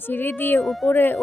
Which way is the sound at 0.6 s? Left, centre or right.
Centre.